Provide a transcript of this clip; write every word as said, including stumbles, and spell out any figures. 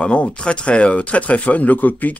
Vraiment très très très très fun. Le cockpit.